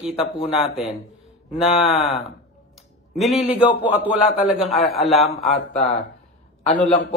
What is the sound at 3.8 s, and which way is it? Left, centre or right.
A man's voice, centre.